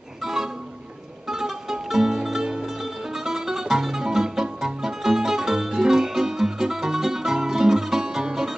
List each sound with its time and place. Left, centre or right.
0.2 s music: centre